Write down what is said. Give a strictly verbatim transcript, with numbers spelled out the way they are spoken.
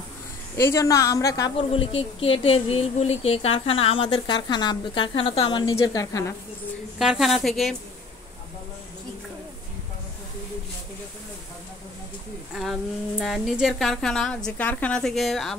এই জন্য আমরা কাপড়গুলিকে কেটে রিলগুলিকে কারখানা, আমাদের কারখানা, কারখানা তো আমার নিজের কারখানা, কারখানা থেকে নিজের কারখানা, যে কারখানা থেকে।